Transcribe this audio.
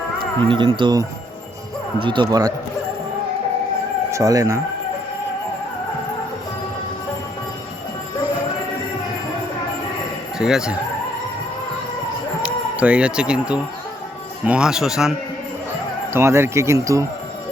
উনি কিন্তু জুতো পরা চলে না। ঠিক আছে, তো এই হচ্ছে কিন্তু মহাশ্মশান। তোমাদেরকে কিন্তু।